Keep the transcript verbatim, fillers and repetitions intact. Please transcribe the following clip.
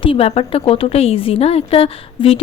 ব্যাপারটা কতটা ইজি না, একটা ভিডিও।